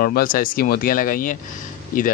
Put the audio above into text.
Normal size की मोतियाँ लगाई हैं इधर।